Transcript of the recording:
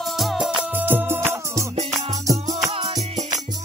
सोनेआ Doari.